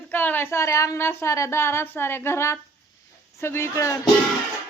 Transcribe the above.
का नाही, साऱ्या अंगणात, साऱ्या दारात, साऱ्या घरात, सगळीकडं.